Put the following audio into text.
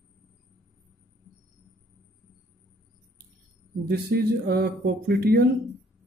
This is a popliteal.